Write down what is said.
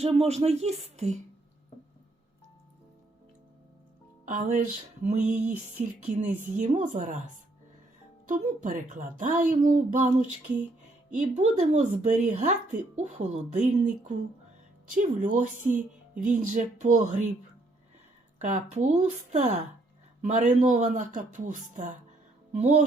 Вже можна їсти. Але ж ми її стільки не з'їмо зараз, тому перекладаємо в баночки і будемо зберігати у холодильнику чи в льосі, він же погріб. Капуста, маринована капуста, може.